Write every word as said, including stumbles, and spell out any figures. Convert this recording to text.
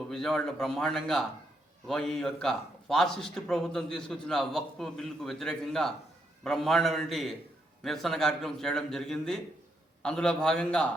విజయవాడలో బ్రహ్మాండంగా ఈ యొక్క ఫాసిస్ట్ ప్రభుత్వం తీసుకొచ్చిన వక్ఫ్ బిల్లుకు వ్యతిరేకంగా బ్రహ్మాండమైన నిరసన కార్యక్రమం చేయడం జరిగింది. అందులో భాగంగా.